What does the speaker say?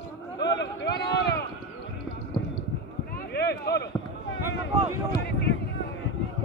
Solo, te van ahora. Bien, solo.